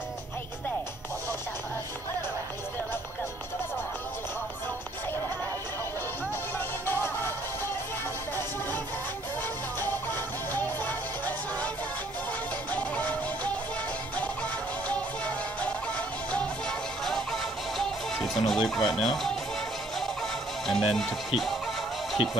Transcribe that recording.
Hey, it's that. One more shot for us. Another round. Please fill up a cup. Don't mess around. Just home soon. Take it out now. You home with me. See, it's on a loop right now. And then to keep